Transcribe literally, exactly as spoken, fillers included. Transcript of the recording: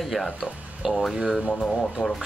イヤーというものを登録。